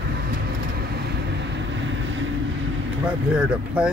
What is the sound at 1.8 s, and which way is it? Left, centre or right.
Vehicle, right.